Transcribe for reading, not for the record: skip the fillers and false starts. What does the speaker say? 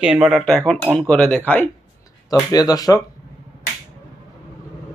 ইনভার্টারটা এখন অন করে দেখাই। তো প্রিয় দর্শক।